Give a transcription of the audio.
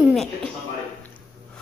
Somebody.